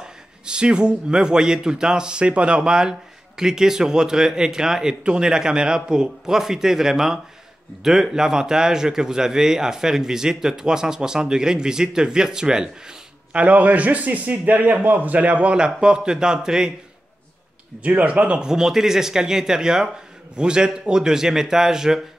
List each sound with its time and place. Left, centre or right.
0.0 s a man's voice: centre
13.3 s a man's voice: right
15.5 s a man's voice: centre
17.8 s a man's voice: right; by 22.0 s centre